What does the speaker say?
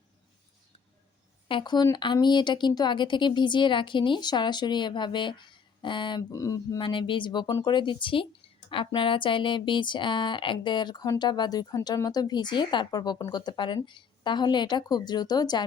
এখন আমি এটা কিন্তু আগে থেকে ভিজিয়ে রাখিনি, সরাসরি এভাবে মানে বীজ বপন করে দিচ্ছি। আপনারা চাইলে বীজ 1-1.5 ঘন্টা বা 2 ঘন্টার মতো ভিজিয়ে তারপর বপন করতে পারেন, তাহলে এটা খুব দ্রুত।